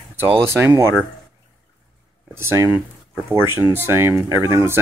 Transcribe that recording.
It's all the same water. At the same proportions, same, everything was the